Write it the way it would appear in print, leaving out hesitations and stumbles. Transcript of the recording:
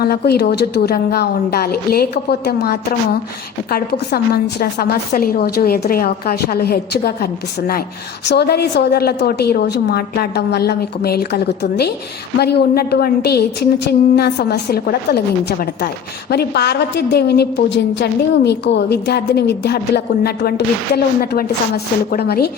ఈరోజు దూరంగా ఉండాలి. లేకపోతే మాత్రము కడుపుకు సంబంధించిన సమస్యలు ఈరోజు ఎదురయ్యే అవకాశాలు హెచ్చుగా కనిపిస్తున్నాయి. సోదరి సోదరులతోటి ఈరోజు మాట్లాడడం వల్ల మీకు మేలు కలుగుతుంది. మరియు ఉన్నటువంటి చిన్న చిన్న సమస్యలు కూడా తొలగించబడతాయి. మరి పార్వతీదేవిని పూజించండి. మీకు విద్యార్థిని విద్యార్థులకు ఉన్నటువంటి విద్యలో ఉన్నటువంటి సమస్యలు కూడా మరి.